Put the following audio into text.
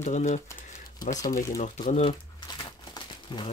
Drinne. Was haben wir hier noch drinne? Ja,